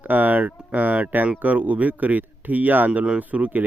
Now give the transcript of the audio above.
Tanker उभे करीत ठिय्या आंदोलन सुरू केले.